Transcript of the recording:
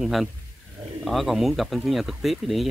Màn hình. Đó, còn muốn gặp anh chủ nhà trực tiếp thì điện cho.